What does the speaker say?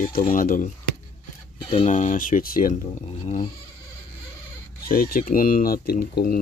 Ito mga dol. Ito na switch yan po. So i-check muna natin kung